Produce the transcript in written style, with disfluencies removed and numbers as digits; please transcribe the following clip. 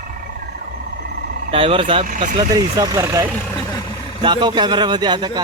Driver साहेब कसला तरी हिसाब करताय, दाखव कॅमेऱ्यामध्ये आता काय.